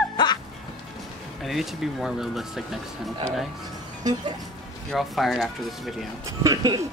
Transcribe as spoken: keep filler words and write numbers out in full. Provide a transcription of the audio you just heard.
I need to be more realistic next time, okay guys? You're all fired after this video.